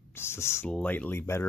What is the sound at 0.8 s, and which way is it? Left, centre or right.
Speech, left.